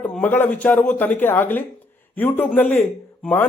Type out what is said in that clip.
ಮಗಳ ವಿಚಾರವೂ ತನಿಖೆ ಆಗಲಿ. ಯೂಟ್ಯೂಬ್ನಲ್ಲಿ.